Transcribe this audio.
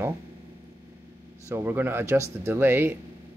So we're going to adjust the delay.